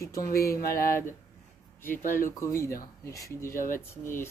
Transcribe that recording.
Suis tombé malade, j'ai pas le Covid, hein. Je suis déjà vacciné.